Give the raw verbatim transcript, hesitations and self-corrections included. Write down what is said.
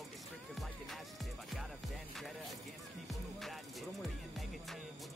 Descriptive like an adjective. I got a vendetta against people who patented being negative.